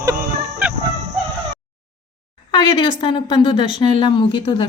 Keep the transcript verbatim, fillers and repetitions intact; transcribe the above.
ಹಾಗೆ ದೇವಸ್ಥಾನಕ್ಕೆ ಬಂದು ದರ್ಶನ ಎಲ್ಲ ಮುಗೀತು.